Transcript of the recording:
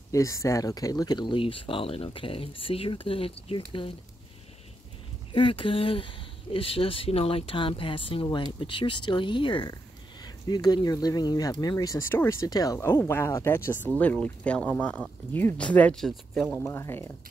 It's sad, okay? Look at the leaves falling, okay? See, you're good. You're good. You're good. It's just, you know, like time passing away, but you're still here. You're good and you're living and you have memories and stories to tell. Oh, wow. That just literally fell on my, that just fell on my hand.